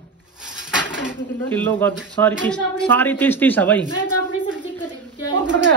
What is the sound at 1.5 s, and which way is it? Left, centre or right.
A woman's voice, centre.